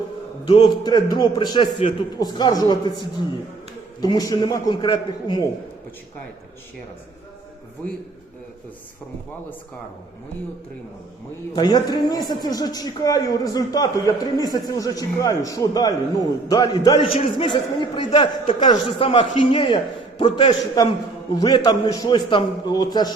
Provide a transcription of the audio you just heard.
До другого пришествия тут оскаржувати ці дії, тому що нема конкретних умов. Почекайте ще раз. Ви сформували скаргу, ми її отримали. Ми її Та я 3 місяці вже чекаю результату, я 3 місяці вже чекаю. Що далі? Ну, далі. І далі через місяць мені прийде така ж сама ахінея про те, що там ви там не щось там, оце.